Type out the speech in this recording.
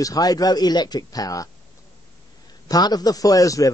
Hydroelectric power. Part of the Foyers River.